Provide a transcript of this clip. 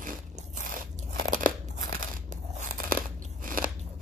(no speech)